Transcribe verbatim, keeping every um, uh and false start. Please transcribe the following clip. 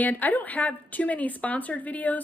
And I don't have too many sponsored videos.